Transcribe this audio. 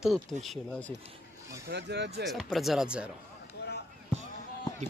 Tutto il cielo, sì. Ancora 0-0. Sempre 0-0. Di